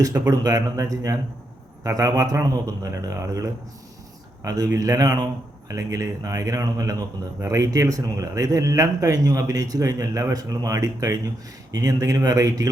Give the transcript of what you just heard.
ഇഷ്ടപ്പെടും. കാരണം എന്താ വെച്ചാൽ ഞാൻ കഥാപാത്രമാണ് നോക്കുന്നത്, അല്ലാണ്ട് ആളുകൾ അത് വില്ലനാണോ അല്ലെങ്കിൽ നായകനാണോ എന്നല്ല നോക്കുന്നത്. വെറൈറ്റിയുള്ള സിനിമകൾ, അതായത് എല്ലാം കഴിഞ്ഞു, അഭിനയിച്ച് കഴിഞ്ഞു, എല്ലാ വേഷങ്ങളും ആടി കഴിഞ്ഞു, ഇനി എന്തെങ്കിലും വെറൈറ്റികൾ.